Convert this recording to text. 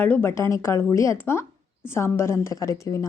ಬಟಾಣಿ ಕಾಳು ಹುಳಿ ಅಥವಾ ಸಾಂಬಾರು ಅಂತ ಕರಿತೀವಿ ನಾವು.